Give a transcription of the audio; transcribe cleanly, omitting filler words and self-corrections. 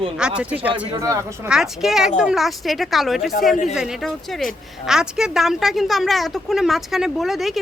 আচ্ছা ঠিক আছে, আজকে একদম লাস্টে এটা কালো, এটা সেম ডিজাইন, এটা হচ্ছে রেড। আজকের দামটা কিন্তু আমরা এতক্ষণে মাঝখানে বলে দেই।